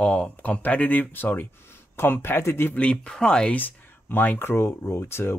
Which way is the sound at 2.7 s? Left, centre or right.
Centre.